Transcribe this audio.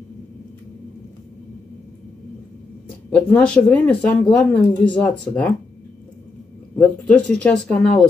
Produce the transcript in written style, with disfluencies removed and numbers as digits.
Вот в наше время самое главное ввязаться, да? Вот кто сейчас каналы